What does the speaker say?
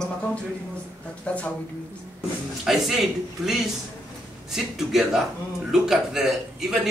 Mama County already knows that that's how we do it. I said, please sit together, look at the, even.